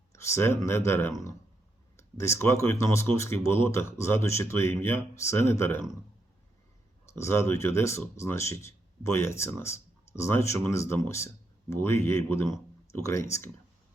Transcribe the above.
Все не даремно. Десь квакають на московських болотах, згадуючи твоє ім'я, все не даремно. Згадують Одесу, значить, бояться нас. Знають, що ми не здамося. Були, є і будемо українськими.